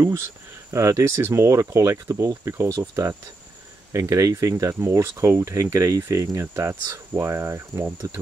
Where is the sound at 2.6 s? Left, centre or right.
Right.